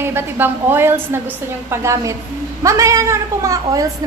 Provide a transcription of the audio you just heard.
Iba't ibang oils na gusto niyong paggamit. Mamaya, ano po mga oils na